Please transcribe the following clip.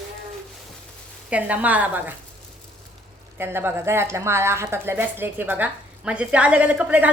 त्यांना माळा बघा, त्यांना बघा, गळ्यातल्या माळा, हातातल्या ब्रेसलेट, हे बघा. म्हणजे ते अलग अलग कपडे घाल.